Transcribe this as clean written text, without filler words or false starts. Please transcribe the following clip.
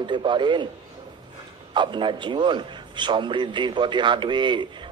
পারেন, আপনার জীবন সমৃদ্ধির পথে হাঁটবে।